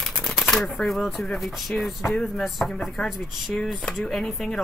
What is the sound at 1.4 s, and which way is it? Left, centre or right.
Speech, centre.